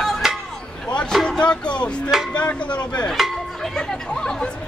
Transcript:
Watch your knuckles. Stand back a little bit.